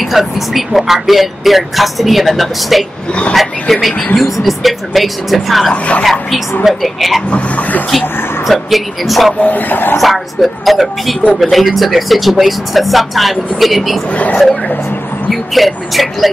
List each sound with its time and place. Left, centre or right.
0.1 s speech: centre
5.7 s speech: left
6.6 s speech: centre
7.2 s speech: left
8.5 s speech: centre
9.4 s speech: left
9.9 s speech: centre
14.1 s speech: left
15.5 s speech: centre